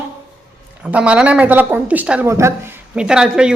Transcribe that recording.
आता मला नाही माहिती त्याला कोणती स्टाईल बोलतात. मी तर ऐकलं.